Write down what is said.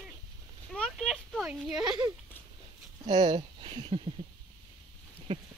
Mokre spodnie.